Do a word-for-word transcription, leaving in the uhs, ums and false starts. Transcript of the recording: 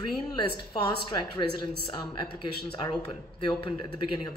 Green list fast track residence um, applications are open. They opened at the beginning of